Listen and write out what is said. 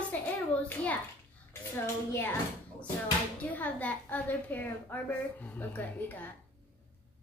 The animals, yeah. So I do have that other pair of armor. Look what we got.